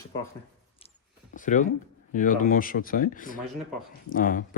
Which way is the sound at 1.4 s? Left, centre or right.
Left.